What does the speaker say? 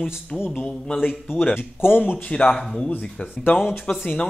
estudo, uma leitura de como tirar músicas. Então, tipo assim, não